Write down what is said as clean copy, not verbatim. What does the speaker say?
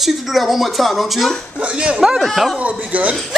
She should do that one more time, don't you? Yeah, No, they one more would be good.